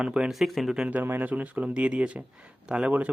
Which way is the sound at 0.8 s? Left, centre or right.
Right.